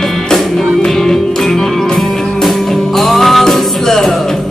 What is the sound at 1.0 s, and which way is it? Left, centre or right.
Music, centre.